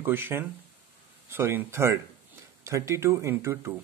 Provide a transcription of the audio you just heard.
Question, sorry, in third, 32 into 2.